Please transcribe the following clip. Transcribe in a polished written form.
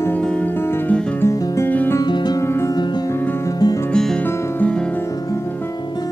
(no speech)